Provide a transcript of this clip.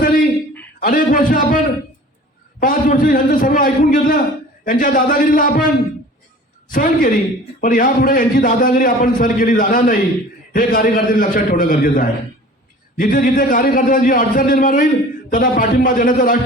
अनेक वर्ष आपण 5 वर्ष यांचं सर्व ऐकून घेतलं, यांच्या दादागिरीला आपण सहन केली, पण यापुढे यांची दादागिरी आपण सहन केली जाणार नाही, हे कार्यकर्त्यांनी लक्षात ठेवणं गरजेचं आहे. जिथे जिथे कार्यकर्त्यांची अडचण निर्माण होईल, त्यांना पाठिंबा देण्याचा राष्ट्र.